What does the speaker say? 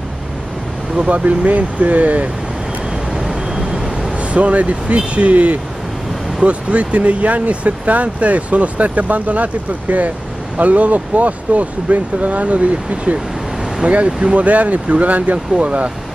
Probabilmente sono edifici costruiti negli anni 70 e sono stati abbandonati perché al loro posto subentreranno degli edifici magari più moderni, più grandi ancora.